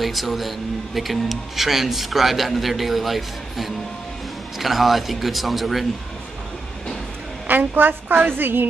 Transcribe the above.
So then they can transcribe that into their daily life, and it's kind of how I think good songs are written. And Glass Cloud is a